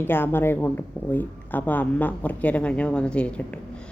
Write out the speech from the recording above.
ക്യാമറയും കൊണ്ട് പോയി. അപ്പോൾ അമ്മ കുറച്ച് നേരം കഴിഞ്ഞപ്പോൾ വന്ന് തിരിച്ചിട്ടു.